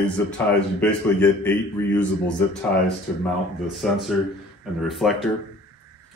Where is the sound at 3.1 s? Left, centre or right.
Centre.